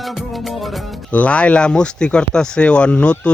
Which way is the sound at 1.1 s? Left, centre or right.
Left.